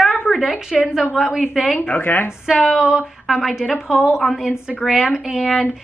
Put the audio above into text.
Our predictions of what we think. Okay. So I did a poll on Instagram and